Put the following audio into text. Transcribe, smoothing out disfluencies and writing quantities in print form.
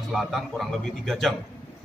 Selatan kurang lebih 3 jam.